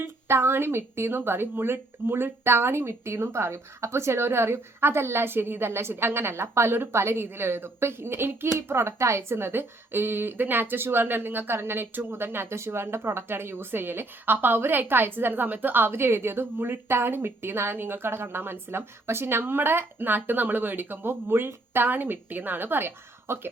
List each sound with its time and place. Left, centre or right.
0.0 s a woman's voice: right
23.3 s a woman's voice: right